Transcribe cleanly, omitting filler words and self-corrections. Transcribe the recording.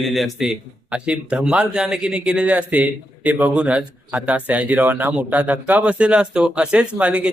असते. अशी धमाल जानकीने केलेली असते. ते बघूनच आता सयाजीरावांना मोठा धक्का बसलेला असतो. असेच मालिके.